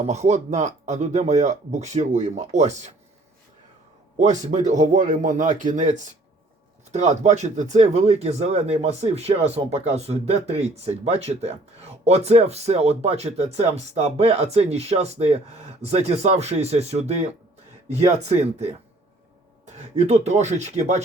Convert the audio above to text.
Самоходна, а ну де моя буксируема? Ось. Ось ми говоримо на кінець втрат. Бачите, це великий зелений масив, ще раз вам показую, Д-30, бачите? Оце все, от бачите, це МСТА-Б, а це нещасні затісавшиеся сюди гіацинти. І тут трошечки, бачите,